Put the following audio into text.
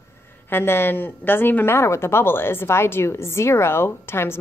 And then it doesn't even matter what the bubble is. If I do 0 times